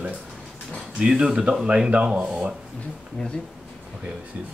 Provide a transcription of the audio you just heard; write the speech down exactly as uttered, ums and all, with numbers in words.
Do you do the dog lying down or, or what? You see? You see? Okay, we see.